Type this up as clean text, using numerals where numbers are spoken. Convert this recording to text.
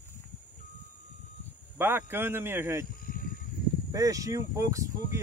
Bacana, minha gente. Peixinho um pouco esfugueado.